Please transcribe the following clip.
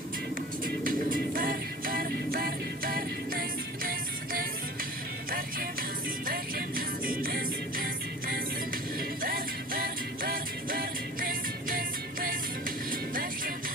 Вверх, вверх, вверх, вверх, вниз, вниз, вниз. Вверх і вниз, вверх і вниз, вниз, вниз, вниз. Вверх, вверх, вверх, вверх, вниз, вниз, вниз. Вверх і вниз.